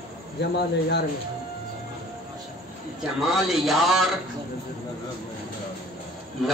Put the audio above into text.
जमाल यार में। जमाल यार।